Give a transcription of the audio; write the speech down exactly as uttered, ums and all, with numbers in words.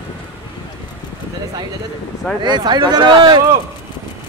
Side side हो जा।